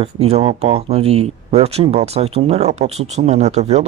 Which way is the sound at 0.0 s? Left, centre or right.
Right.